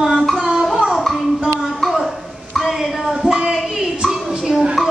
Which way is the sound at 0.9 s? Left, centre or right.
Centre.